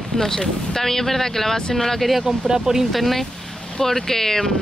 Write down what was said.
No sé. También es verdad que la base no la quería comprar por internet porque